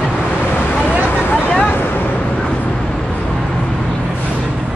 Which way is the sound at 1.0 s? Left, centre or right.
Left.